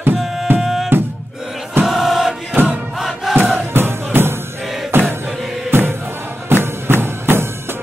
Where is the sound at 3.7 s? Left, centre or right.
Right.